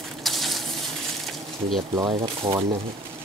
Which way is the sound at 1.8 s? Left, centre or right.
Centre.